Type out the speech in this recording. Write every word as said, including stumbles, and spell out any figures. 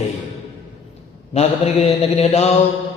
Na ka pani na kini daw.